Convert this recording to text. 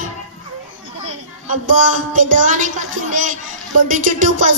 అబ్బా, పెద్దవానికి వచ్చిందే, బొడ్డు చుట్టూ.